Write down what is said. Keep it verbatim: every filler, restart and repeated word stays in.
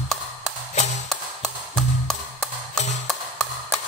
(no speech)